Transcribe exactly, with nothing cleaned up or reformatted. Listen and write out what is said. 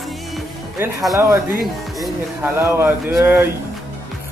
إيه الحلاوة دي؟ إيه الحلاوة دي؟